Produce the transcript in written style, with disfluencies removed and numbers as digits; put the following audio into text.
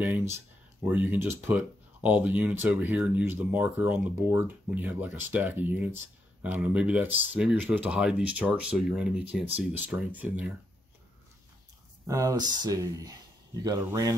Games where you can just put all the units over here and use the marker on the board when you have like a stack of units. I don't know, maybe you're supposed to hide these charts so your enemy can't see the strength in there. Let's see. You got a random